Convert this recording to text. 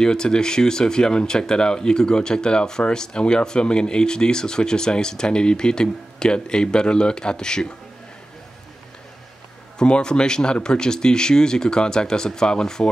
To this shoe, so if you haven't checked that out, you could go check that out first. And we are filming in HD, so switch your settings to 1080p to get a better look at the shoe. For more information on how to purchase these shoes, you could contact us at 514.